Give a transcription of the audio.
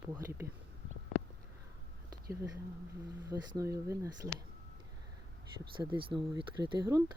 Погрібі. А тоді весною винесли, щоб садити знову відкритий ґрунт.